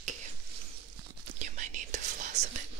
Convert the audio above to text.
You might need to floss a bit.